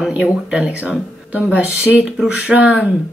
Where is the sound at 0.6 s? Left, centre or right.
Right.